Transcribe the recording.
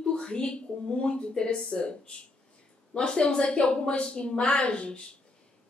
Rico, muito interessante. Nós temos aqui algumas imagens.